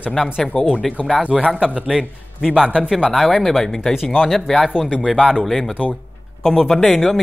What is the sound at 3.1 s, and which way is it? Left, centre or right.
Speech, centre.